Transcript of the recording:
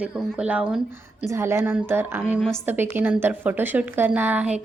कुंकू लावून झाल्यानंतर आम्ही मस्तपैकी नंतर फोटोशूट करणार आहे.